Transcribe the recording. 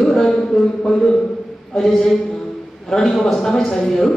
र यो पहिलो अहिले चाहिँ रनिङ अवस्थामै छ यिनीहरू।